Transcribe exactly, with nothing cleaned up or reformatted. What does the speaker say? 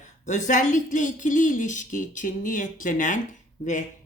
Özellikle ikili ilişki için niyetlenen ve